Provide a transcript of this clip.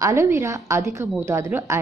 Aloe vera అధిక మోతాదులో.